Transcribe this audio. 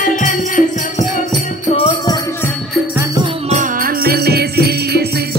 सबको दर्शन। हनुमान ने शीश।